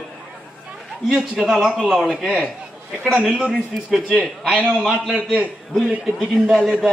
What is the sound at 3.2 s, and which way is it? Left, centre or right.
Speech, centre.